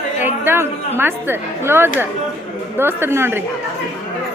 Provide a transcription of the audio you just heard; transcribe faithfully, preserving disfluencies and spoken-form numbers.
ಏಕ್ದಮ್ ಮಸ್ತ್ ಕ್ಲೋಸ್ ದೋಸ್ತರು ನೋಡ್ರಿ.